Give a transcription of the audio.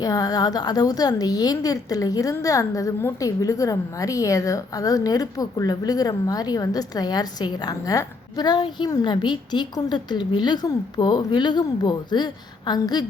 அதாவது அந்த இயந்திரத்தில் இருந்து அந்த மூட்டை விழுகிற மாதிரி, அதாவது நெருப்புக்குள்ளே விழுகிற மாதிரி வந்து தயார் செய்கிறாங்க. இப்ராஹிம் நபி தீக்குண்டத்தில் விழுகும்போது அங்கு.